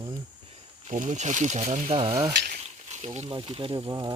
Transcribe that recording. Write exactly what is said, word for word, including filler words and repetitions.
보물찾기 잘한다. 조금만 기다려봐.